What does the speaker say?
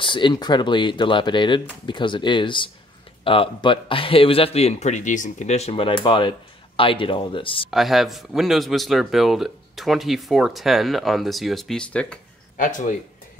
It's incredibly dilapidated, because it is, but it was actually in pretty decent condition when I bought it. I did all this. I have Windows Whistler build 2410 on this USB stick. Actually,